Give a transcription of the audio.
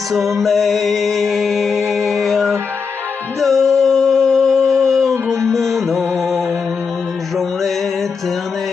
Sommeil. Dors, mon ange, en l'éternel.